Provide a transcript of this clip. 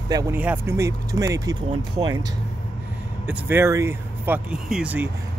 That when you have too many people on point, it's very fucking easy.